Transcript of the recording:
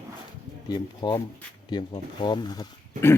เตรียมพร้อม เตรียมความพร้อมนะครับ